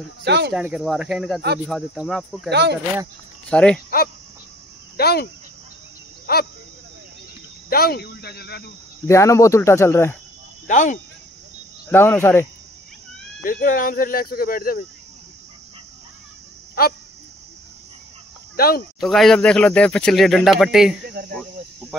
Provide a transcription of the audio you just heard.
Stand करवा रखे हैं इनका, तो दिखा देता हूँ मैं आपको कैसे कर रहे हैं सारे। Up down up down, ध्यान बहुत उल्टा चल रहा है। डाउन डाउन हो सारे, बिल्कुल आराम से रिलैक्स होकर बैठ जा भाई। Up down. तो गाइस अब देख लो देव पे चल रही है डंडा पट्टी।